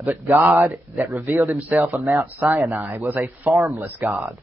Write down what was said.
But God that revealed himself on Mount Sinai was a formless God.